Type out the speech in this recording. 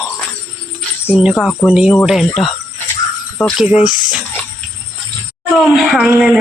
പിന്നെ കാക്കൂന്റെയും കൂടെ കേട്ടോ. ഓക്കെ ഗൈസ്, അപ്പം അങ്ങനെ.